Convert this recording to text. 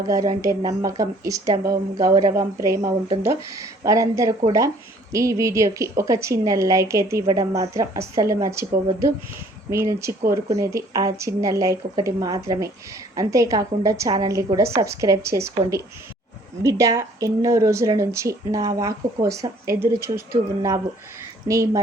గారు అంటే నమ్మకం, ఇష్టం, గౌరవం, ప్రేమ ఉంటుందో వారందరూ కూడా ఈ వీడియోకి ఒక చిన్న లైక్ అయితే ఇవ్వడం మాత్రం అస్సలు మర్చిపోవద్దు. మీ నుంచి కోరుకునేది ఆ చిన్న లైక్ ఒకటి మాత్రమే. అంతేకాకుండా ఛానల్ని కూడా సబ్స్క్రైబ్ చేసుకోండి. బిడ్డ, ఎన్నో రోజుల నుంచి నా వాక్కు కోసం ఎదురు చూస్తూ ఉన్నావు. నీ.